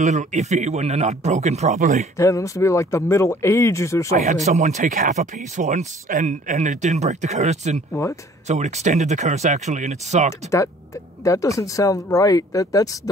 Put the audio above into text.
A little iffy when they're not broken properly. Damn, it must be like the Middle Ages or something. I had someone take half a piece once, and it didn't break the curse, and... What? So it extended the curse, actually, and it sucked. That doesn't sound right. That's